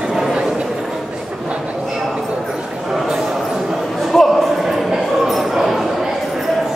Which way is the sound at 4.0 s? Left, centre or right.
Centre.